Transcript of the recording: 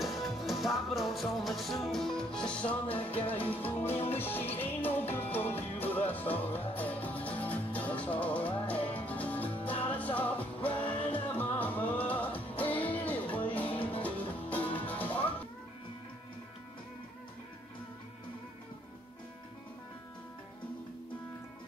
Papa done told me too. Said, son, that girl you fooling with, she ain't no good for you, but that's alright. That's alright. Now that's alright now, mama. Any way you do.